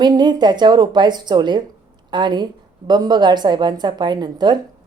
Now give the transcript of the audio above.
स्वामींनी त्याच्यावर उपाय सुचवले आणि बंब गार्डसाहेबांचा पाय नंतर.